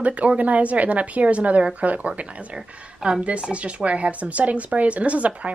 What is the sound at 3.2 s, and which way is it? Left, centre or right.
Speech, right.